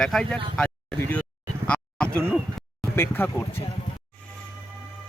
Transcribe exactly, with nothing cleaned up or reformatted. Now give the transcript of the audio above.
দেখাই যাক আজ ভিডিও আমার জন্য অপেক্ষা করছে।